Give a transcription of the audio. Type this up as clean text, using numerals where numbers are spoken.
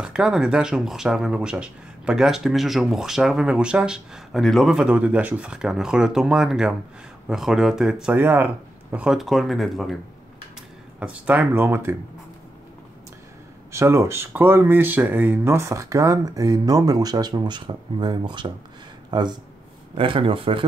שחקן, אני יודע שהוא מוכשר ומרושש. פגשתי מישהו שהוא מוכשר ומרושש, אני לא בוודאות יודע שהוא שחקן, הוא יכול להיות אומן גם, הוא יכול להיות צייר, הוא יכול להיות כל מיני דברים. אז 2 לא מתאים. 3. כל מי שאינו שחקן אינו מרושש ומוכשר. אז איך אני הופך?